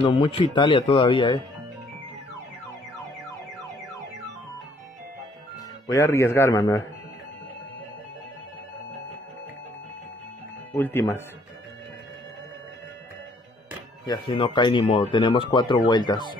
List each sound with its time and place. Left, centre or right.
0.1 s speech: centre
5.9 s speech: centre
10.8 s speech: centre
14.0 s speech: centre